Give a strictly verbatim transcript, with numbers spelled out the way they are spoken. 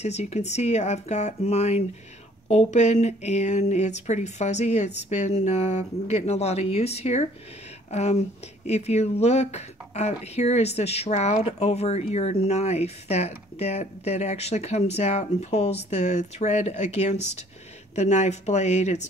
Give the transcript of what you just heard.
As you can see, I've got mine open and it's pretty fuzzy. It's been uh, getting a lot of use here. Um, if you look, uh, here is the shroud over your knife that, that, that actually comes out and pulls the thread against the knife blade. It's